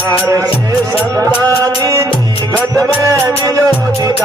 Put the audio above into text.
से संतां दीनी घट में मिलो।